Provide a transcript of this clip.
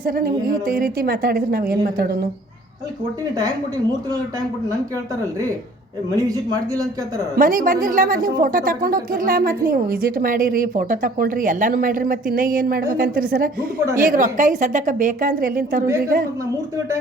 Sir, ನಿಮ್ಗೆ ಈ ರೀತಿ ಮಾತಾಡಿದ್ರೆ ನಾವು ಏನು ಮಾತಾಡೋನು? ಅಲ್ಲಿ ಕೊಟ್ಟಿನಿ, ಟೈಮ್ ಕೊಟ್ಟಿನಿ, 3 ತಿಂಗಳ ಟೈಮ್ ಕೊಟ್ಟಿನಿ. ನನ್ ಕೇಳ್ತಾರಲ್ರಿ, ಮನಿ ವಿಸಿಟ್ ಮಾಡ್ದಿಲ್ಲ ಅಂತ ಕೇಳ್ತಾರ. ಮನೆಗೆ ಬಂದಿರಲ್ಲ, ಮತ್ತು ನೀವು ಫೋಟೋ ತಕೊಂಡು ಹೋಗಿರ್ಲ, ಮತ್ತು ನೀವು ವಿಸಿಟ್ ಮಾಡಿರಿ, ಫೋಟೋ ತಕೊಂಡ್ರಿ, ಎಲ್ಲಾನು ಮಾಡ್ರಿ, ಮತ್ತು ಇನ್ನೂ ಏನು ಮಾಡ್ಬೇಕಂತೀರಿ ಸರ್? ದುಡ್ಡು ಕೊಡೋರು. ಈಗ ರೊಕ್ಕ ಈಗ ಸದ್ಯಕ್ಕೆ ಬೇಕಂದ್ರೆ ಎಲ್ಲಿಂದ ತರೋದು ಈಗ? ನಾ 3 ತಿಂಗಳ ಟೈಮ್.